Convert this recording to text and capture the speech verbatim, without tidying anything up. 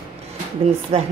بالنسبة.